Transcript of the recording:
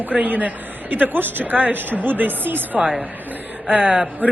України. І також чекає, що буде ceasefire.